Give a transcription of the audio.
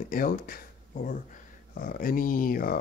Elk or any